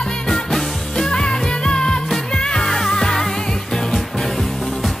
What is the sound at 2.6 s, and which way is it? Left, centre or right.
Music, centre.